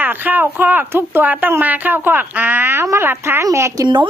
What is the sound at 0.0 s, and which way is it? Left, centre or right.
Speech, right.